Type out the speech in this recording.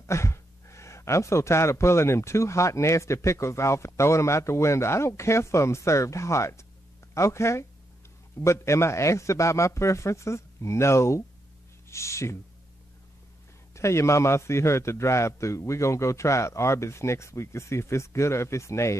I'm so tired of pulling them two hot, nasty pickles off and throwing them out the window. I don't care for them served hot. Okay? But am I asked about my preferences? No. Shoot. Tell your mama I see her at the drive-thru. We're going to go try out Arby's next week to see if it's good or if it's nasty.